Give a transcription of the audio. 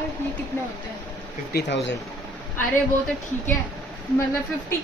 ये कितने होते हैं? 50,000। अरे वो तो ठीक है, मतलब 50।